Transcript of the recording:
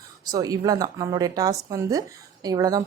So இவ்வளோ தான் நம்மளுடைய டாஸ்க் வந்து இவ்வளோ தான்.